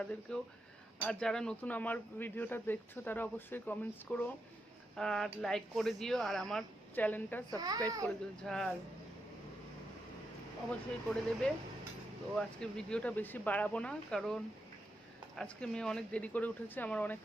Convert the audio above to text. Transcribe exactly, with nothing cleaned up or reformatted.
তাদেরকেও। আর যারা নতুন আমার ভিডিওটা দেখছো তারা অবশ্যই কমেন্টস করো আর লাইক করে দিও, আর আমার চ্যানেলটা সাবস্ক্রাইব করে দিও, ঝাল অবশ্যই করে দেবে। তো আজকে ভিডিওটা বেশি বাড়াবো না, কারণ আজকে মেয়ে অনেক দেরি করে উঠেছে, আমার অনেক।